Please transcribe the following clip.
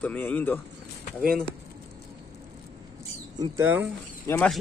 Também ainda, ó. Tá vendo? Então, minha marcha.